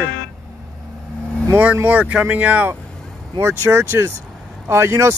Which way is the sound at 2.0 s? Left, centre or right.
Centre.